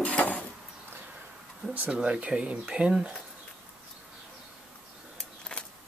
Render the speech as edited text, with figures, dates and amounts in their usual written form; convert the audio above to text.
That's the locating pin.